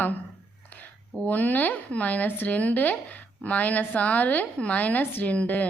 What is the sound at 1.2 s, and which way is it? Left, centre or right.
A woman's voice, left.